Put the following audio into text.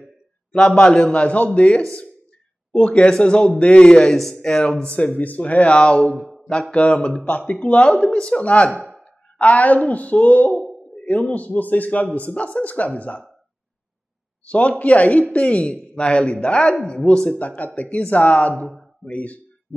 Trabalhando nas aldeias, porque essas aldeias eram de serviço real, da Câmara, de particular ou de missionário. Ah, eu não vou ser escravizado. Você está sendo escravizado. Só que aí tem, na realidade, você está catequizado, não é isso?